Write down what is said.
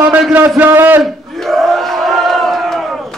Mamy grać dalej?